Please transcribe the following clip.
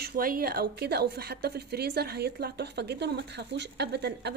شوية أو كده، أو حتى في الفريزر هيطلع تحفة جدا، وما تخافوش ابدا.